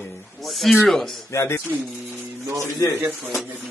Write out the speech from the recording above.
Serious. Me I dey. No, get for your head.